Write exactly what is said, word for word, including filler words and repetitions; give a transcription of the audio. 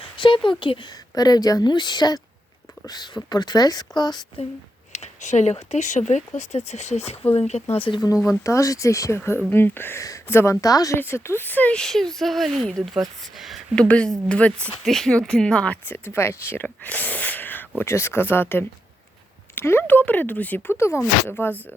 Ще поки перевдягнусь, ще портфель скласти, ще лягти, ще викласти, це ще хвилин п'ятнадцять воно вантажиться, ще м, завантажується. Тут це ще взагалі до двадцяти, до без двадцяти одинадцять вечора, хочу сказати. Ну, добре, друзі, буду вам вас.